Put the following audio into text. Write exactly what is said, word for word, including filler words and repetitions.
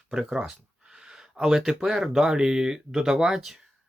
Прекрасно. Але тепер далі додавати.